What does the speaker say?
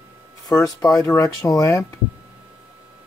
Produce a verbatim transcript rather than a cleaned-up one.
First bidirectional amp.